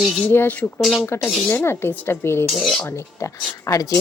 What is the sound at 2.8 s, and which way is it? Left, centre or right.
Speech, left.